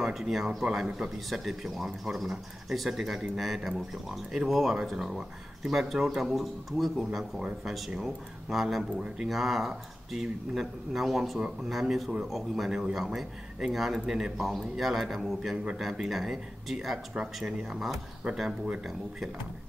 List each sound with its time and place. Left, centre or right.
0.0 s speech: centre
8.9 s speech: centre
15.5 s speech: centre
15.8 s speech: centre